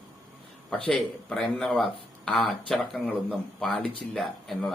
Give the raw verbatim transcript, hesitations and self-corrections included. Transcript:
പക്ഷേ പ്രേം നവാസ് ആ അച്ചടക്കങ്ങളൊന്നും പാലിച്ചില്ല എന്നതാണ്.